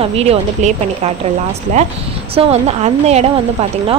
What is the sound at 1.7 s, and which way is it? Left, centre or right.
Speech, right.